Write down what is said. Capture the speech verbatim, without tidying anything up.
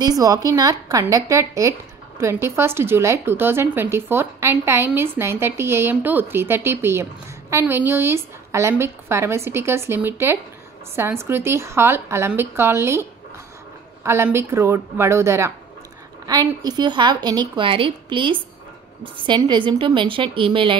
These walk-in are conducted at twenty-first July two thousand twenty-four and time is nine thirty A M to three thirty P M and venue is Alembic Pharmaceuticals Limited, Sanskriti Hall, Alembic Colony, Alembic Road, Vadodara. And if you have any query, please send resume to mention email.